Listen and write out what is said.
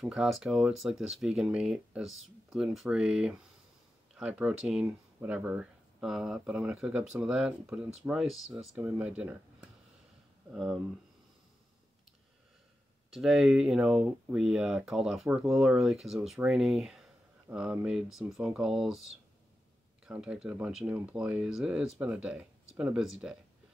From Costco. It's like this vegan meat. It's gluten-free, high protein, whatever. But I'm going to cook up some of that and put it in some rice. That's going to be my dinner. Today, you know, we called off work a little early because it was rainy. Made some phone calls, contacted a bunch of new employees. It's been a day. It's been a busy day.